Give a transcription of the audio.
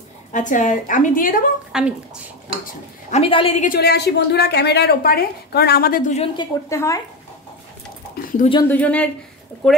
আচ্ছা, আমি দিয়ে দেবো? আমি দিচ্ছি। আচ্ছা, আমি তাহলে এদিকে চলে আসি বন্ধুরা ক্যামেরার ওপারে, কারণ আমাদের দুজনকে করতে হয়, দুজন দুজনের করে।